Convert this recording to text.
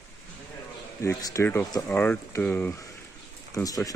एक state of the art construction.